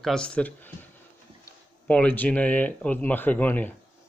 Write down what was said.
Kaster, poleđina je od mahagonija.